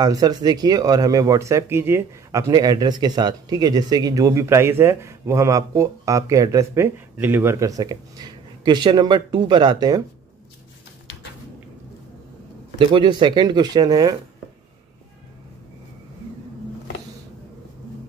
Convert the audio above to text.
Answers देखिए और हमें व्हाट्सएप कीजिए अपने एड्रेस के साथ, ठीक है, जिससे कि जो भी प्राइस है वो हम आपको आपके एड्रेस पे डिलीवर कर सकें। क्वेश्चन नंबर 2 पर आते हैं। देखो जो सेकंड क्वेश्चन है,